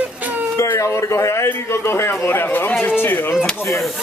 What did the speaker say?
Dang, I want to go ham. I ain't even gonna go ham on that one. I'm just chill. I'm just chill.